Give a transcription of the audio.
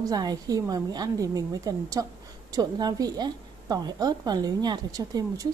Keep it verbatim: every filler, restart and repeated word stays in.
Dài khi mà mình ăn thì mình mới cần trộn trộn gia vị ấy, tỏi, ớt và nếu nhạt thì cho thêm một chút.